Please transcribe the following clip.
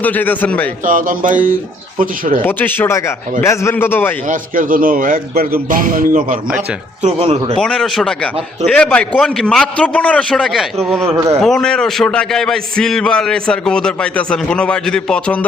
কত চাইতেছেন ভাই? চা দাম ভাই 2500 টাকা। 2500 টাকা। বেচবেন কত ভাই? আজকের জন্য একবার একদম বাংলা নিউ অফার, মাত্র 1500 টাকা। 1500 টাকা। মাত্র। এ ভাই, কোন কি মাত্র 1500 টাকায়? মাত্র 1500 টাকা। 1500 টাকায় ভাই সিলভার রেসার কবুতর পাইতেছেন। কোনো ভাই যদি পছন্দ।